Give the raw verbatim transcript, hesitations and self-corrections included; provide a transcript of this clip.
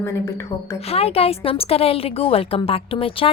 ಮನೆ ಬಿಟ್ಟು ಹೋಗ್ಬೇಕು. ಹಾಯ್ ಗೈಸ್, ನಮಸ್ಕಾರ ಎಲ್ರಿಗೂ. Welcome back to my channel.